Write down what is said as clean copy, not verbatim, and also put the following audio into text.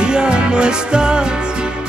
Ya no estás.